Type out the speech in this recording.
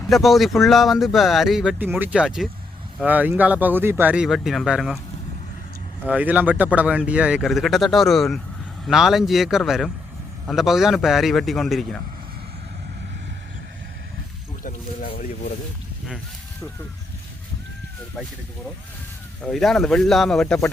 இந்த பகுதி ஃபுல்லாக வந்து இப்போ அரி வெட்டி முடிச்சாச்சு. இங்கால பகுதி இப்போ அரி வெட்டி நம்ம பாருங்க. இதெல்லாம் வெட்டப்பட வேண்டிய ஏக்கர். இது கிட்டத்தட்ட ஒரு 4-5 ஏக்கர் வரும். அந்த பகுதி தான் இப்போ அரி வெட்டி கொண்டிருக்கிறோம். நாங்கள் வெளியே போகிறது, ஒரு பைக் எடுக்க போகிறோம். இதான் அந்த வெள்ளாமல் வெட்டப்பட்ட.